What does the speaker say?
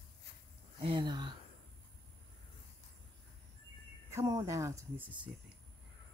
And come on down to Mississippi.